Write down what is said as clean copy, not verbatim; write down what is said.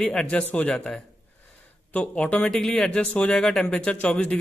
Adjust हो जाता है। तो ऑटोमेटिकली एडजस्ट हो जाएगा टेम्परेचर 24 डिग्री।